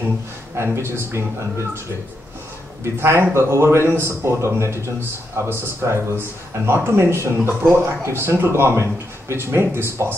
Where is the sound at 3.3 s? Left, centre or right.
Right.